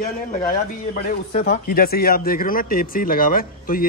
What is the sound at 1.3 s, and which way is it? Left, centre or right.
Speech, left.